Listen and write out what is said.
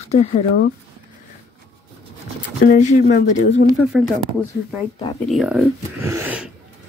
Her head off. And then she remembered it was one of her friend's uncles who made that video.